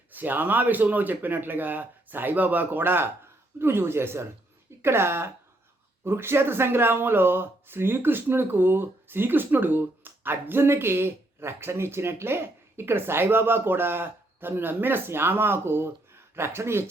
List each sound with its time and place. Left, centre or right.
0.1 s speech: right